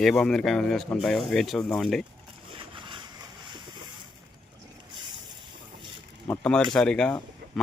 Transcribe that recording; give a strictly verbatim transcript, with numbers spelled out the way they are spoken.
ఏ బహుమతిని కైవసం చేసుకుంటాయో వేచి చూద్దామండి. మొట్టమొదటిసారిగా.